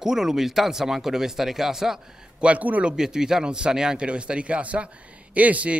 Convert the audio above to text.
Qualcuno l'umiltà non sa manco dove stare casa, qualcuno l'obiettività non sa neanche dove sta di casa, e se